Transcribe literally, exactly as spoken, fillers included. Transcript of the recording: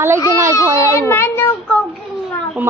ꯂꯩꯒꯦ ꯉꯥꯏꯈꯣ ꯑꯩꯕꯨ।